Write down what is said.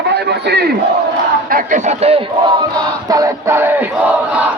সবাই বসি একের সাথে তালে তালে।